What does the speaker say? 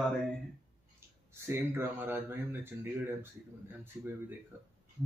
रहे हैं। Same drama राज भाई हमने चंडीगढ़ एमसी में भी देखा।